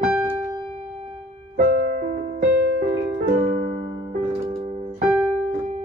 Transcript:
(no speech)